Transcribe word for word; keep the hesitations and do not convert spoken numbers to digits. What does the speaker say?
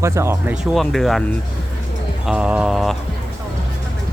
ก็จะออกในช่วงเดือน เอ่อ